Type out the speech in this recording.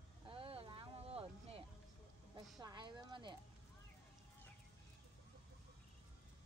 អឺឡើងមកកូននេះបេះផ្លែវាមកនេះ។